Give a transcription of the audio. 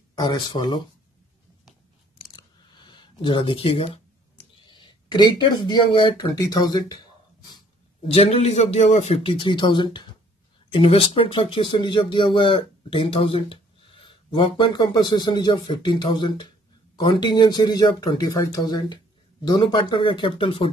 are as follow. जरा देखिएगा, creditors दिया हुआ है 20,000, जनरल रिजर्व दिया हुआ है 53,000, investment fluctuation reserve दिया हुआ है 10,000, workman compensation reserve 15,000, contingency reserve 25,000, दोनों पार्टनर का कैपिटल।